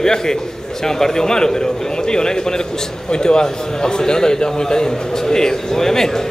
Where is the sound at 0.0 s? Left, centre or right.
Centre.